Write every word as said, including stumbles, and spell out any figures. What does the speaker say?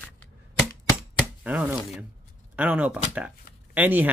I don't know, man. I don't know about that. Anyhow.